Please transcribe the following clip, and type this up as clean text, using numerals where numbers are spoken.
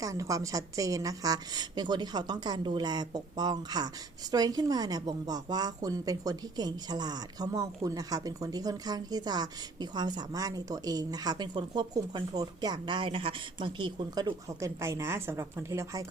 การความชัดเจนนะคะ เป็นคนที่เขาต้องการดูแลปกป้องค่ะ Strength ขึ้นมาเนี่ยบ่งบอกว่าคุณเป็นคนที่เก่งฉลาด เขามองคุณนะคะ เป็นคนที่ค่อนข้างที่จะมีความสามารถในตัวเองนะคะ เป็นคนควบคุม control ทุกอย่างได้นะคะ บางทีคุณก็ดุเขาเกินไปนะสำหรับคนที่เลือกไพ่